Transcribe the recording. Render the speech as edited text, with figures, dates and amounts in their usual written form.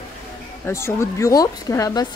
Sur votre bureau, puisqu'à la base